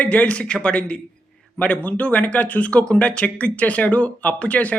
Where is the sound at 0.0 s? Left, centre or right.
Left.